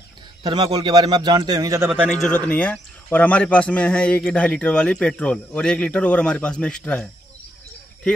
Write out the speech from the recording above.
Thermocol के बारे में आप जानते होंगे, ज़्यादा बताने की ज़रूरत नहीं है। और हमारे पास में है एक 2.5 लीटर वाली पेट्रोल और 1 लीटर और हमारे पास में एक्स्ट्रा है, ठीक।